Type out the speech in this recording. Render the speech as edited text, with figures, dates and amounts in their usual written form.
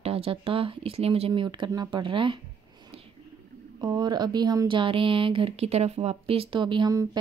आ जाता, इसलिए मुझे म्यूट करना पड़ रहा है। और अभी हम जा रहे हैं घर की तरफ वापस। तो अभी हम।